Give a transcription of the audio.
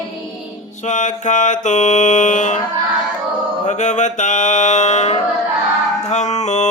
Svākkhāto bhagavatā dhammo.